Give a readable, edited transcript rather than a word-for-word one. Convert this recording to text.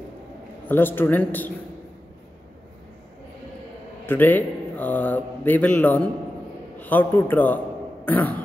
Hello student, today we will learn how to draw.